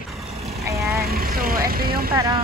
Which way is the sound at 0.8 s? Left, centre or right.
Right.